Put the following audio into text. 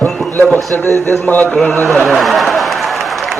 पण कुठल्या पक्षात आहे तेच मला कळणं झालं.